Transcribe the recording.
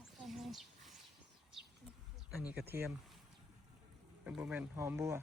อันนี้กระเทียม บ่แม่น หอมบั่ว